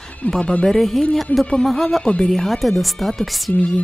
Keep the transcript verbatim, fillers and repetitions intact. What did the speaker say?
Баба Берегиня допомагала оберігати достаток сім'ї.